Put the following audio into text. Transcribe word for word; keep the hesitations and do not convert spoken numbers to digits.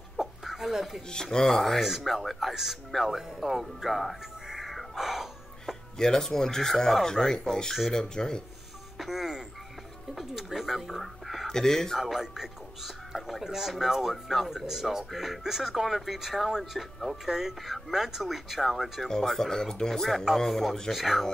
I love pickle juice. I Strong, ain't it? smell it. I smell it. Oh, God. Yeah, that's one juice I All right, drink, like straight up drink. Mm. Pickle juice good for Remember, you. It is? I like pickles. I don't like the smell or nothing. So this is going to be challenging, okay? Mentally challenging. but I felt like I was doing something wrong when I was drinking.